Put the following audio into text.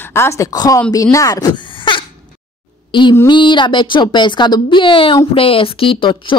Has de combinar. Y mira, ve, cho, pescado bien fresquito, cho.